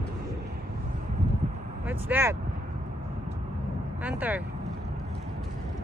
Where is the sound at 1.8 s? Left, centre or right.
Centre.